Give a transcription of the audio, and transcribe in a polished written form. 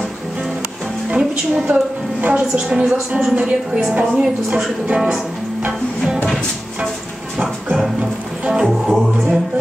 Мне почему-то кажется, что незаслуженно редко исполняют и слушают эту песню. Пока уходят.